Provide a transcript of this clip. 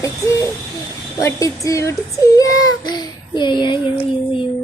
പൊട്ടിച്ച് പൊട്ടിച്ച് പൊട്ടിച്ച്. യാ. യാ, യാ, യാ, യാ, യാ.